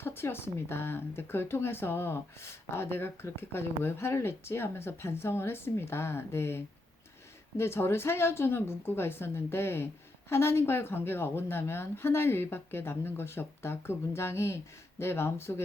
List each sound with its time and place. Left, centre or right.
0.0 s speech: left
7.6 s speech: left